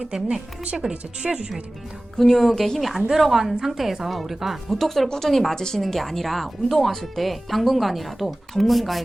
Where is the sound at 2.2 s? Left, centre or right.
Centre.